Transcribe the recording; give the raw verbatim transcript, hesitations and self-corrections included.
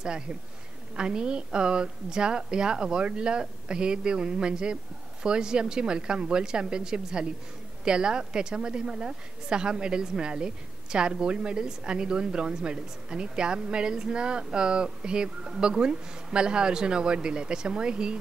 आहे. आणि ज्या ह्या अवॉर्डला हे देऊन म्हणजे फर्स्ट जी आमची मलखांब वर्ल्ड चॅम्पियनशिप झाली त्याला त्याच्यामध्ये मला सहा मेडल्स मिळाले, चार गोल्ड मेडल्स आणि दोन ब्रॉन्झ मेडल्स. आणि त्या मेडल्सना हे बघून मला हा अर्जुन अवॉर्ड दिला आहे. त्याच्यामुळे ही.